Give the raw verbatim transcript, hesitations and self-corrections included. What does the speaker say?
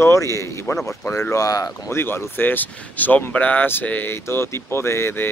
Y, y bueno, pues ponerlo a, como digo, a luces, sombras eh, y todo tipo de, de